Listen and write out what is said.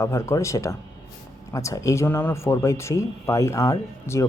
Cover করে সেটা। আচ্ছা, এই জন্য আমরা 4/3 pi r 0।